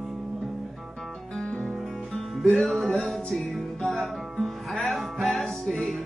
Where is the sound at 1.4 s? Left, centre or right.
Left.